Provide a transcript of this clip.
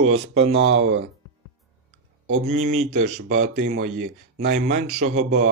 Розпинали. Обніміте ж, брати мої, найменшого.